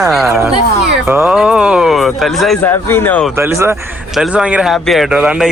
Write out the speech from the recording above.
Live here. Oh, Thalisa is happy now. Thalisa ഭയങ്കര happy ആയിട്ടോ. അതാണ്ട്.